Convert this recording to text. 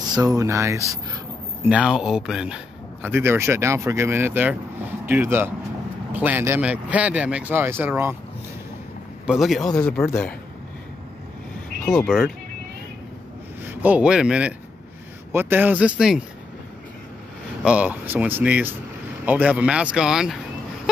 So nice. Now open. I think they were shut down for a good minute there due to the pandemic. Sorry, I said it wrong. But look at, oh, there's a bird there. Hello, bird. Oh, wait a minute. What the hell is this thing? Uh-oh, someone sneezed. Oh, they have a mask on.